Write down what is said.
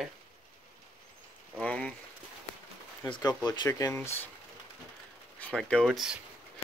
Here's a couple of chickens. Here's my goats.